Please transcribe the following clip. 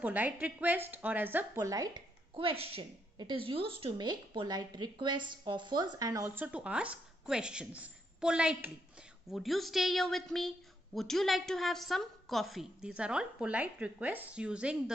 Polite request or as a polite question. It is used to make polite requests, offers and also to ask questions politely. Would you stay here with me? Would you like to have some coffee? These are all polite requests using the